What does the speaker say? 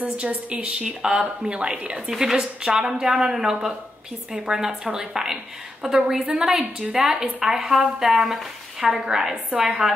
This is just a sheet of meal ideas. You can just jot them down on a notebook piece of paper and that's totally fine. But the reason that I do that is I have them categorized. So I have